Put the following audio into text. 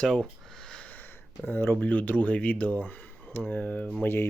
Роблю друге відео моєї.